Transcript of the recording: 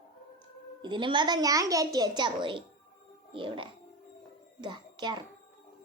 ഇതിനും വേദം ഞാൻ കയറ്റി വെച്ചാ പോരെ. എവിടെ? ഇതാ കേറ്.